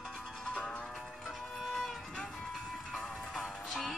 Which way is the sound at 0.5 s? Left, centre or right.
Centre.